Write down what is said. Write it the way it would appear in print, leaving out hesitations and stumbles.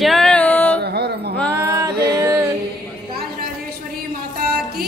जय हो हर हर महादेव। राज राजेश्वरी माता की।